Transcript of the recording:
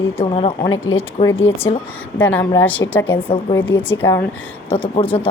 দিতে ওনারা অনেক লেট করে দিয়েছিল। দেন আমরা সেটা ক্যান্সেল করে দিয়েছি, কারণ তত পর্যন্ত।